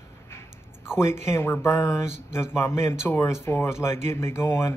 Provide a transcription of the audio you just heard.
Quick Henry Burns, that's my mentor as far as like getting me going.